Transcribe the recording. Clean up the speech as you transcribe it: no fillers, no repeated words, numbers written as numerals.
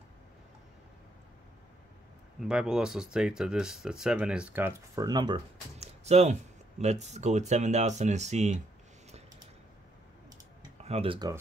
The Bible also states that 7 is God's preferred number. So let's go with 7,000 and see how this goes.